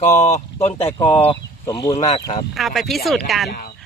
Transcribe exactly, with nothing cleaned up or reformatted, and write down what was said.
กอต้นแต่กอสมบูรณ์มากครับ เอาไปพิสูจน์กัน